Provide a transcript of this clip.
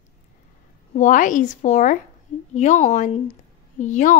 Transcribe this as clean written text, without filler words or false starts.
Y is for yawn, yawn.